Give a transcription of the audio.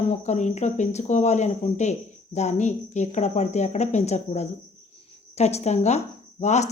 మొక్కను ఇంట్లో పెంచుకోవాలి అనుకుంటే దాన్ని ఎక్కడ పడితే అక్కడ పెంచకూడదు. ఖచ్చితంగా వాస్తు.